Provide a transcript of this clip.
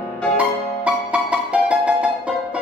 (no speech)